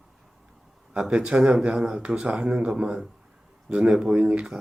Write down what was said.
앞에 찬양대 하나 교사하는 것만 눈에 보이니까.